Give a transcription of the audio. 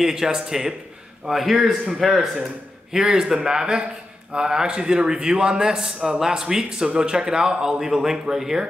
VHS tape. Here is comparison. Here is the Mavic. I actually did a review on this last week, so go check it out. I'll leave a link right here.